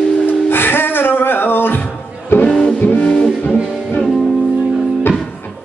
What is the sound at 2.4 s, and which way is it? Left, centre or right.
Music, centre.